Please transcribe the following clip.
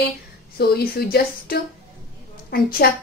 So if you just and check.